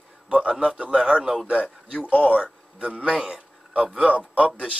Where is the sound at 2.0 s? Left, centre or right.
Left.